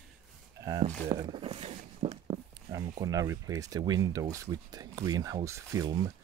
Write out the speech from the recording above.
And I'm gonna replace the windows with greenhouse film.